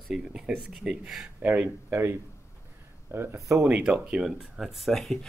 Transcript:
Even yes, very, very a thorny document, I'd say.